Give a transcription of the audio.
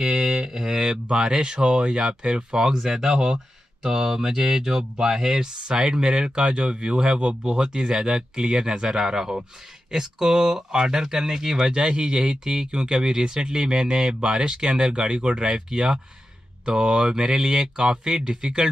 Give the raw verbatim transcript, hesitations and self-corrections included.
कि बारिश हो या फिर फॉग ज़्यादा हो तो मुझे जो बाहर साइड मिरर का जो व्यू है वो बहुत ही ज़्यादा क्लियर नज़र आ रहा हो। इसको ऑर्डर करने की वजह ही यही थी क्योंकि अभी रिसेंटली मैंने बारिश के अंदर गाड़ी को ड्राइव किया तो मेरे लिए काफ़ी डिफ़िकल्ट।